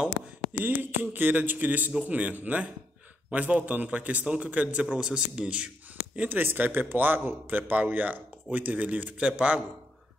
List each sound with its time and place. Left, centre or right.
0.6 s a man's voice: right; by 5.7 s centre
6.1 s a man's voice: right